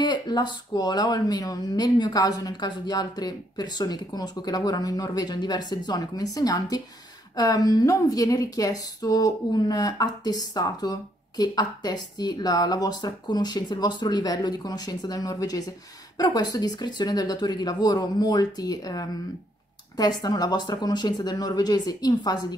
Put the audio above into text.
La scuola, o almeno nel mio caso e nel caso di altre persone che conosco che lavorano in Norvegia in diverse zone come insegnanti, non viene richiesto un attestato che attesti la vostra conoscenza, il vostro livello di conoscenza del norvegese. Però questo è discrezione del datore di lavoro. Molti testano la vostra conoscenza del norvegese in fase di